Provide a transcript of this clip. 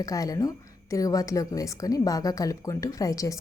కాయలను తిరుగుబాతులోకి వేసుకొని బాగా కలుపుకుంటూ ఫ్రై చేసుకోవాలి.